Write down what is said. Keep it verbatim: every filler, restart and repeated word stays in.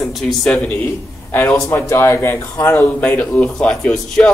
Than two seventy, and also my diagram kind of made it look like it was just